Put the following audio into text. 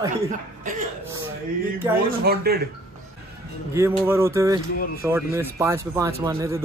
ये क्या है? Most haunted. Game over होते हुए शॉट मिस, 5 पे 5 मारने थे।